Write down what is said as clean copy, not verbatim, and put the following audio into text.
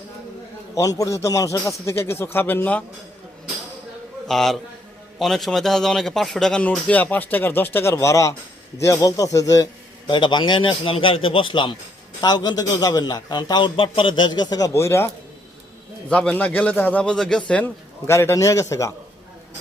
অনপরিচিত মানুষের কাছ থেকে কিছু খাবেন না। আর অনেক সময় দেখা যায় অনেকে 500 টাকার নোট দিয়া 5 টাকার 10 টাকার ভাড়া দিয়া বলতেছে যে এটা ভাঙিয়ে নিয়ে আসেন, আমি গাড়িতে বসলাম, তাও কিন্তু কেউ যাবেন না, কারণ টাউট বাটপারে দেশ গেছে গা বইরা, যাবেন না। গেলে দেখা যাবে যে গেছেন, গাড়িটা নিয়ে গেছে গা।